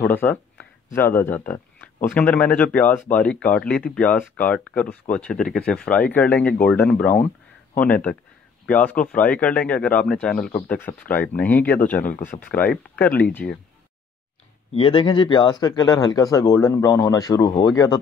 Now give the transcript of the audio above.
थोड़ा सा ज़्यादा जाता है। उसके अंदर मैंने जो प्याज बारीक काट ली थी, प्याज काट कर उसको अच्छे तरीके से फ्राई कर लेंगे गोल्डन ब्राउन होने तक। प्याज को फ्राई कर लेंगे। अगर आपने चैनल को अब तक सब्सक्राइब नहीं किया तो चैनल को सब्सक्राइब कर लीजिए। ये देखें जी, प्याज का कलर हल्का सा गोल्डन ब्राउन होना शुरू हो गया था।